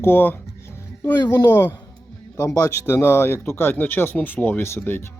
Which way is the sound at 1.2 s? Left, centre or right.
Left.